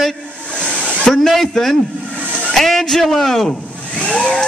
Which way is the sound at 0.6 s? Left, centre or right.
Left.